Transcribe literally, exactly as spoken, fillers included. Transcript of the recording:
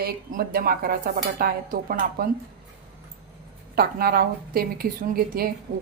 एक मध्यम आकाराचा बटाटा आहे, तो पण आपण टाकणार आहोत. ते मी खिसून घेते.